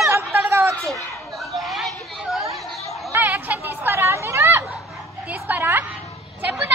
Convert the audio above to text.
చంపుతాడు కావచ్చు. యాక్షన్ తీసుకోరా మీరు? తీసుకోరా చెప్పు.